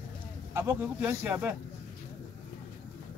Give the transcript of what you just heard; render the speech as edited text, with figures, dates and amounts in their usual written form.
Abɔ̈ ke ku piɔ̈n cia bɛ.